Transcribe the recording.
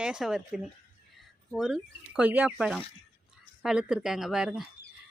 கேசவர்த்தினி ஒரு கொய்யாப்பழம் பழுத்திருக்காங்க பாருங்க.